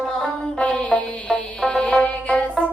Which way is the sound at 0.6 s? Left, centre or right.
Left.